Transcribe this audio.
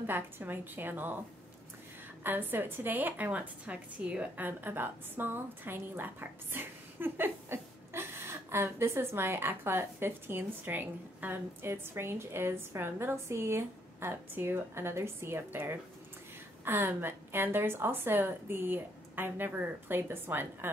Back to my channel. So today I want to talk to you about small, tiny lap harps. This is my Aklot 15 string. Its range is from middle C up to another C up there. And there's also the, I've never played this one.